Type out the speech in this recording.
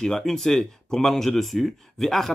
Une c'est pour m'allonger dessus.